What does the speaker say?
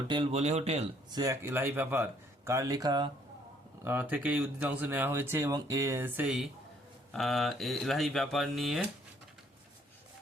Hotel বলে hotel, সে এক এলাহি ব্যাপার কার লেখা থেকে এই উদ্ধৃত অংশ নেওয়া হয়েছে এবং সেই এলাহি ব্যাপার নিয়ে?